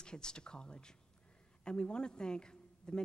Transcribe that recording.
Kids to college. And we want to thank the many